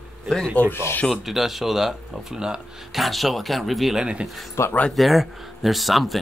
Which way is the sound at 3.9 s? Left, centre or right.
Centre.